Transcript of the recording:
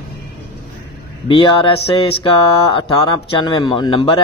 BRS है इसका 1895 number है।